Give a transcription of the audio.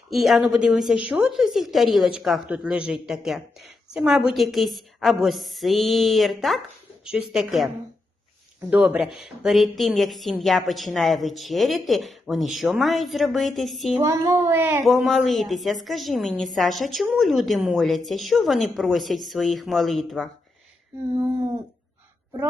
І ану подивимося, що це в цих тарілочках тут лежить таке. Це, мабуть, якийсь або сир, так? Щось таке. Добре, перед тим, як сім'я починає вечеряти, вони що мають зробити всі? Помолитися. Помолитися. Скажи мені, Саша, чому люди моляться? Що вони просять в своїх молитвах? Ну,